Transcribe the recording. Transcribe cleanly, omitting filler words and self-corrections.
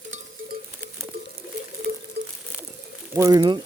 Koyunun.